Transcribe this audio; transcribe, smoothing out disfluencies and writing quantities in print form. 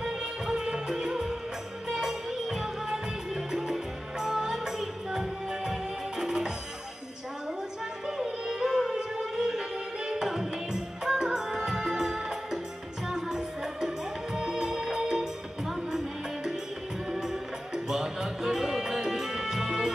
हो तुम क्यों, मैं ही यहाँ नहीं हूँ और भी तो है। जाओ जाके ले लो जो भी दे दे तुम्हें, हाँ जहाँ सब है वहाँ मैं भी हूँ। वादा करो नहीं।